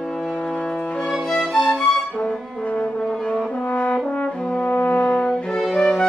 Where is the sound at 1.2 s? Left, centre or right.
Centre.